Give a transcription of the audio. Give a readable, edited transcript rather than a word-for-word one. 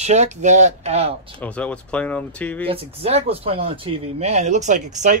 Check that out. Oh, is that what's playing on the TV? That's exactly what's playing on the TV. Man, it looks like Excite.